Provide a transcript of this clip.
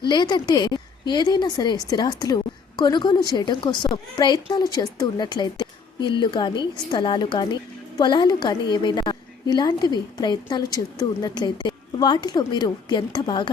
లేదంటే ఏదైనా సరే స్థిరాస్తులు కొనుగోలు చేయడం కోసం ప్రయత్నాలు చేస్తూ ఉన్నట్లయితే, ఇల్లు కానీ, స్థలాలు కానీ, పొలాలు కానీ ఏవైనా ఇలాంటివి ప్రయత్నాలు చేస్తూ ఉన్నట్లయితే వాటిలో మీరు ఎంత బాగా